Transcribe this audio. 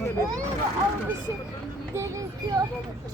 Öyle mi alması gerekiyor?